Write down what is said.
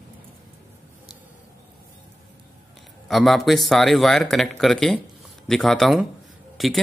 अब मैं आपको ये सारे वायर कनेक्ट करके दिखाता हूँ, ठीक है।